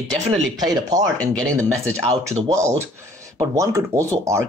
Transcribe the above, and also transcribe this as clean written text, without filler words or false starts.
It definitely played a part in getting the message out to the world, but one could also argue